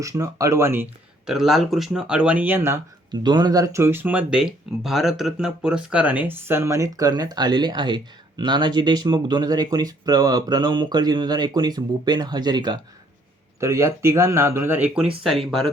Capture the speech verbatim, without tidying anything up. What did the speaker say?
कृष्ण अडवाणी. तर लालकृष्ण अडवाणी यांना दोन हजार चोवीसमध्ये भारतरत्न पुरस्काराने सन्मानित करण्यात आलेले आहे. नानाजी देशमुख दोन हजार एकोणीस, प्र प्रणव मुखर्जी दोन हजार एकोणीस, भूपेन हजारिका. तर या तिघांना दोन हजार एकोणीस साली भारत.